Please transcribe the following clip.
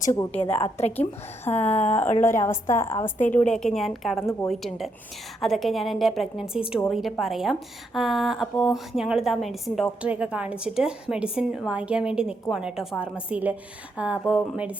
കൂട്ടിയത്. അത്രയ്ക്കും ഉള്ളൊരവസ്ഥയിലൂടെയൊക്കെ ഞാൻ കടന്നു പോയിട്ടുണ്ട്. അതൊക്കെ ഞാൻ എൻ്റെ പ്രഗ്നൻസി സ്റ്റോറിയിൽ പറയാം. അപ്പോൾ ഞങ്ങളിതാ മെഡിസിൻ ഡോക്ടറെയൊക്കെ കാണിച്ചിട്ട് മെഡിസിൻ വാങ്ങിക്കാൻ വേണ്ടി നിൽക്കുവാണ് കേട്ടോ ഫാർമസിയിൽ. അപ്പോൾ മെഡിസിൻ.